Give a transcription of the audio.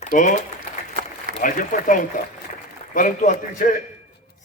तो भाजपचा होता, परंतु अतिशय.